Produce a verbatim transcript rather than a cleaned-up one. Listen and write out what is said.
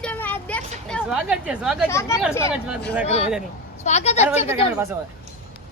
સ્વાગત છે, સ્વાગત છે, સ્વાગત છે, સ્વાગત કરો બધાનું. સ્વાગત જ છે. કેમેરા પાછો આવે.